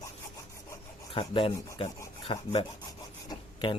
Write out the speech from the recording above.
ขัดแดนกัดขัดแบบแกน